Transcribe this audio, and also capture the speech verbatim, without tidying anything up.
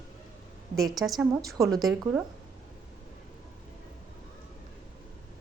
দেড় চা চামচ হলুদের গুঁড়ো।